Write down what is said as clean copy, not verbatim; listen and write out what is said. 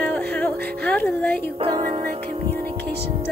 Out how to let you go and let communication die.